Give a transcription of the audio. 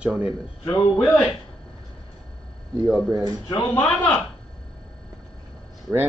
Joe Namath. Joe Willie. You go, Brandon. Joe Mama.